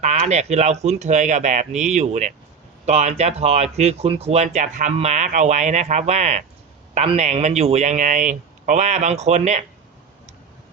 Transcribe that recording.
ตาร์ทเนี่ยคือเราคุ้นเคยกับแบบนี้อยู่เนี่ย ก่อนจะถอดคือคุณควรจะทำ mark เอาไว้นะครับว่า ตำแหน่งมันอยู่ยังไง เพราะว่าบางคนเนี่ย